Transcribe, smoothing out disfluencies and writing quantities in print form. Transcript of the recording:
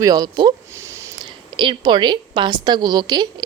অল্প। এরপরে পাস্তাগুলোকে